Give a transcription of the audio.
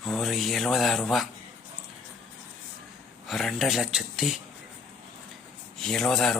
ஒரு 70,000 ரூபா, 2,70,000.